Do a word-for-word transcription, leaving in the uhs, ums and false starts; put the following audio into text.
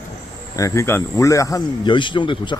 네, 그러니까 원래 한 열 시 정도에 도착.